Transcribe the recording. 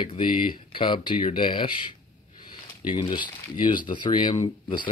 The cob to your dash. You can just use the 3M, the